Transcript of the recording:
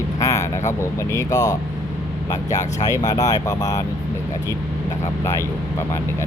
15 นะครับผมวันนี้ก็ หลังจากใช้มาได้ประมาณ 1 อาทิตย์นะครับ ได้อยู่ประมาณ 1 อา